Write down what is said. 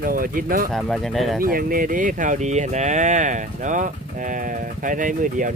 ເນາະ ຈິດເນາະ. ຖາມວ່າຈັ່ງໃດລະ? ມີຫຍັງແດ່ເດ້ຂ່າວດີຫັ້ນນະເນາະ ພາຍໃນມື້ດຽວ